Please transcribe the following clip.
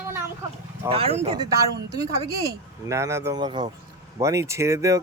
আম খাবো। দারুণ খেতে, দারুণ। তুমি খাবে কি? না না, তোমরা খাও। বনি ছেড়ে দেও।